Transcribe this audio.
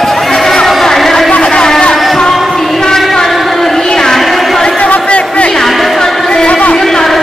다시 한번 알려드립니다. 정지현 선수, 이라근 선수는 지금 바로.